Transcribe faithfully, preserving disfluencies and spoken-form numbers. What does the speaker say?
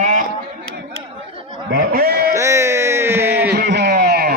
बा- ओ! ए! बाप रे बाप।